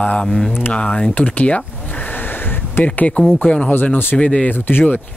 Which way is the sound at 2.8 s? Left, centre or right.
Left.